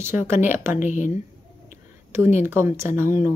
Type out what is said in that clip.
Chu kaneh pan ahin. Tunin ka umchan ahung nom.